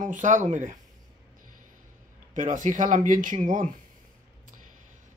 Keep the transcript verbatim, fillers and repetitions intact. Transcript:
Usado, mire. Pero así jalan bien chingón.